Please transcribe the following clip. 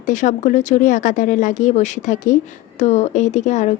সবগুলো চুড়ি একাধারে লাগিয়ে বসে থাকি। তো এদিকে আরও।